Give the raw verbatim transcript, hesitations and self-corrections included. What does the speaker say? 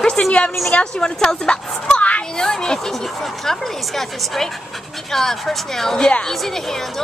Kristen, you have anything else you want to tell us about Spot? You know, I mean, I think he covered it. He's got this great uh, personality, Yeah. easy to handle.